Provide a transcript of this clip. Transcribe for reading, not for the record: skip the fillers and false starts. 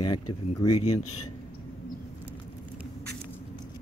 Active ingredients.